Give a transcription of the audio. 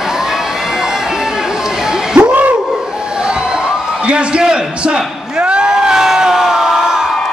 Woo! You guys good? What's up? Yeah!